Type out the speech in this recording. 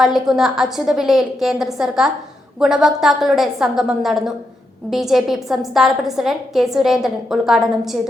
പള്ളിക്കുന്ന് അച്യുതവില്ലയിൽ കേന്ദ്ര സർക്കാർ ഗുണഭോക്താക്കളുടെ സംഗമം നടന്നു. ബിജെപി സംസ്ഥാന പ്രസിഡന്റ് കെ സുരേന്ദ്രൻ ഉദ്ഘാടനം ചെയ്തു.